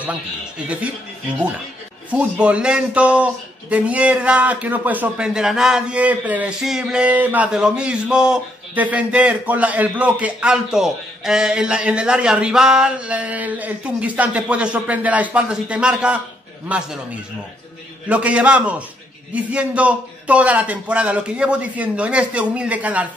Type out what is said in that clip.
Banquillos, es decir, ninguna. Fútbol lento, de mierda, que no puede sorprender a nadie, previsible, más de lo mismo, defender con el bloque alto en el área rival, el Tungistán te puede sorprender a espaldas y te marca, más de lo mismo. Lo que llevamos diciendo toda la temporada, lo que llevo diciendo en este humilde canal.